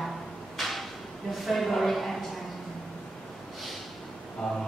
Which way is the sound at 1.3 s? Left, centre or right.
Centre.